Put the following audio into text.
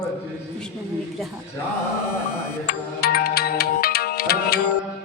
ಕೃಷ್ಣನ ವಿಗ್ರಹ.